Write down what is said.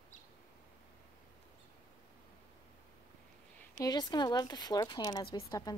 You're just going to love the floor plan as we step